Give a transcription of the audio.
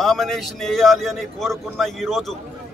Nomination వేయాలి అని కోరుకున్న ఈ రోజు.